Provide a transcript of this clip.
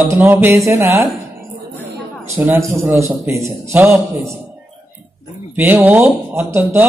রত্ন পেয়েছেন আর সোনার টুকরো সব পেয়েছেন, সব পেয়েছেন। পেয়ে ও অত্যন্ত।